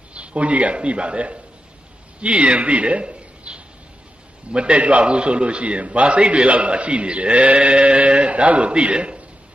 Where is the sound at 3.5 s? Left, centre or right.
Right.